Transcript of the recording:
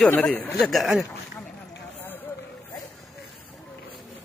Nanti. Aja, aja.